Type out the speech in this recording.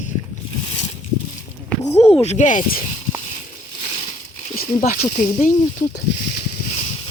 Гуж геть. Щось не бачу тих динів тут.